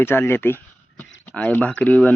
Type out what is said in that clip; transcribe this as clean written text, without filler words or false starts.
चालले ते. आई भाकरी.